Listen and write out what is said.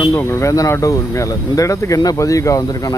உங்கள் வேந்தநாடு உரிமையாளர். இந்த இடத்துக்கு என்ன பதிவுக்காக வந்திருக்கேன்னா,